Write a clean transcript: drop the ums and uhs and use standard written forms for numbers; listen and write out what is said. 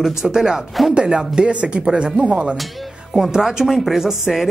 Do seu telhado. Num telhado desse aqui, por exemplo, não rola, né? Contrate uma empresa séria.